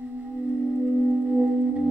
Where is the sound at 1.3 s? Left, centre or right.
Centre.